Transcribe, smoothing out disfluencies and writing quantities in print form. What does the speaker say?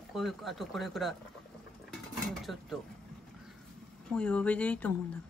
こういう、あとこれくらい。もうちょっと。もう弱火でいいと思うんだけど。